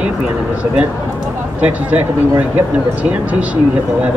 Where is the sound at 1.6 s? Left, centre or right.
Right.